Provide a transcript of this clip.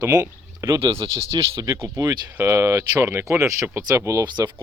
Тому люди зачастіше собі купують чорний колір, щоб оце було все в